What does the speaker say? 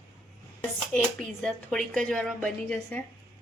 બસ, એ pizza થોડીક જ વારમાં બની જશે.